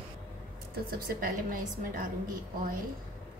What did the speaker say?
तो सबसे पहले मैं इसमें डालूँगी ऑयल।